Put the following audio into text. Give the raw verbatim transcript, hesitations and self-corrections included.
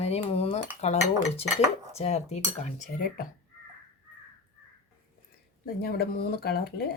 മാതിരി മൂന്ന് കളറും ഒഴിച്ചിട്ട് ചേർത്തിട്ട് കാണിച്ചു തരാം കേട്ടോ. ഞാൻ ഇവിടെ മൂന്ന് കളറിൽ.